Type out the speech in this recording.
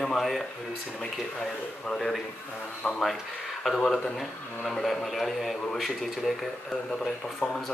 ഒരു സിനിമയ്ക്ക് ആയത് വളരെയധികം നന്നായി. അതുപോലെ തന്നെ നമ്മുടെ മലയാളിയായ ഉർവശി ചേച്ചിയുടെയൊക്കെ എന്താ പറയുക പെർഫോമൻസ്.